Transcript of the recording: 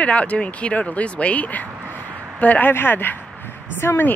Out doing keto to lose weight, but I've had so many